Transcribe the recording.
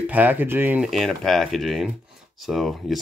Packaging in a packaging. So you get